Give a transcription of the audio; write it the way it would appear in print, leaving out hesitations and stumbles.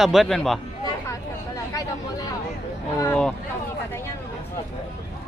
เบิดเป็นบ่ ได้ค่ะเกือบไปแล้วใกล้จะหมดแล้ว โอ้ ตอนนี้ก็ได้ย่างลูกชิ้น